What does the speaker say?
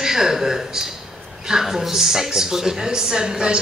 Herbert. Platform 6 for the 0730.